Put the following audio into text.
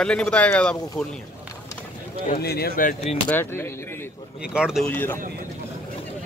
पहले नहीं बताया गया था आपको खोलनी है? खोलनी नहीं है, बैटरी। बैटरी नहीं निकली। ये काट दो जी जरा।